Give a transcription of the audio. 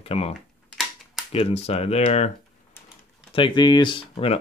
Come on. Get inside there. Take these. We're going to